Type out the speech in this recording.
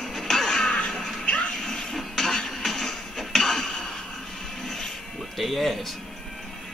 Whip they ass.